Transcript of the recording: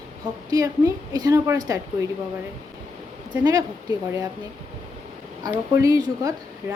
ভক্তি আপুনি এইখনৰ পৰা ষ্টাৰ্ট কৰি দিব পাৰে, যেনেকৈ ভক্তি কৰে আপুনি। আৰু কলিৰ যুগত।